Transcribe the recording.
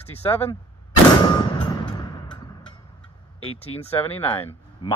67, 1879.